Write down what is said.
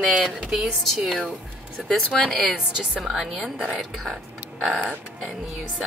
And then these two, so this one is just some onion that I had cut up and used.